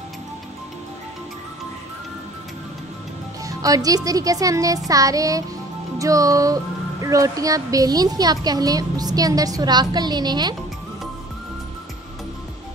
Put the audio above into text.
और जिस तरीके से हमने सारे जो रोटियां बेली थी आप कह लें, उसके अंदर सुराख कर लेने हैं।